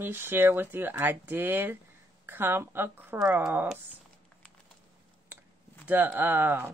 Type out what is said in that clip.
Me share with you, I did come across the